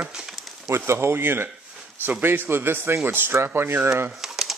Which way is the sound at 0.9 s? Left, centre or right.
Right.